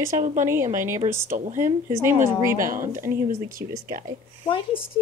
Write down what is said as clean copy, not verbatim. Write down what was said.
Used to have a bunny, and my neighbor stole him. His name was Rebound, and he was the cutest guy. Why'd he steal?